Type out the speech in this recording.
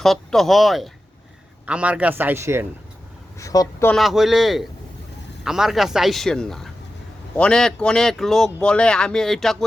সত্য হয় আমার কাছে আইসেন, সত্য না হইলে আমার কাছে আইসেন না। অনেক অনেক লোক বলে আমি এটা।